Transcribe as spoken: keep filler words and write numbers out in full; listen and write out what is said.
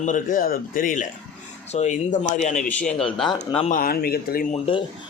இருக்குது, அது தெரியல. ஸோ இந்த மாதிரியான விஷயங்கள் தான் நம்ம ஆன்மீகத்துலேயும் உண்டு.